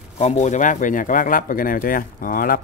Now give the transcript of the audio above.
Combo cho bác về nhà các bác lắp vào cái này cho em. Đó, lắp.